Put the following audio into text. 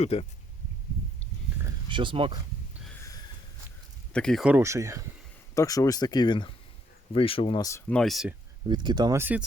Чути, що смак такий хороший. Так що ось такий він вийшов у нас Найсі від Kitana Seeds.